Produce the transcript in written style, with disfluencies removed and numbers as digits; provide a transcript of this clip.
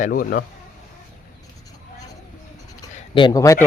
รูดเนาะ เด่นผมให้ตัว